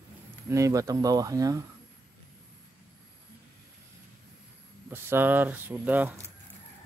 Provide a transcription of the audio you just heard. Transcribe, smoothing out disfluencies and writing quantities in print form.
Ini batang bawahnya besar sudah.